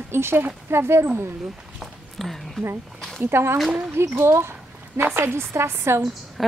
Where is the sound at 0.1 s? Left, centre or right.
Right.